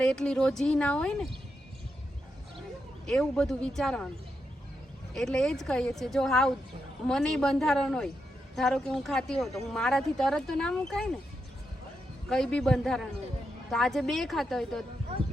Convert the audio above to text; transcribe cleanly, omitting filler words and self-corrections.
એટલી રોજી ના હોય ને, એવું બધું વિચારવાનું. એટલે એ જ કહીએ છીએ, જો હાવ મને બંધારણ હોય, ધારો કે હું ખાતી હોઉં તો હું મારાથી તરત તો ના મુકાય ને. કઈ બી બંધારણ હોય તો આજે બે ખાતા હોય તો.